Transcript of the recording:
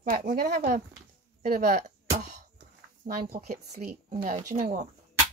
Right, we're going to have a bit of a 9 pocket sleep. No, do you know what?